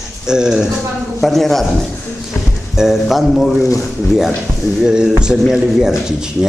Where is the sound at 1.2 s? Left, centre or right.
Centre.